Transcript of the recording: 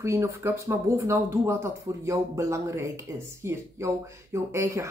Queen of Cups, maar bovenal doe wat dat voor jou belangrijk is. Hier, jouw eigen.